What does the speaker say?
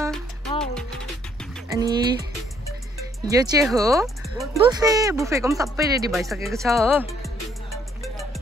अनि यो चाहिँ हो बुफे। बुफेको पनि सबै रेडी भइसकेको छ हो।